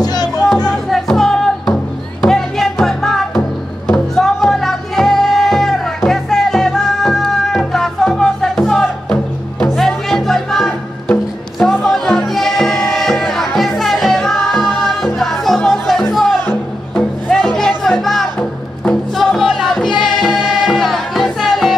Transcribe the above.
Somos el sol, el viento, el mar. Somos la tierra que se levanta. Somos el sol, el viento, el mar. Somos la tierra que se levanta. Somos el sol, el viento, el mar. Somos la tierra que se levanta.